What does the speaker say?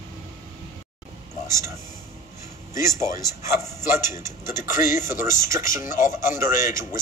Master, these boys have flouted the decree for the restriction of underage.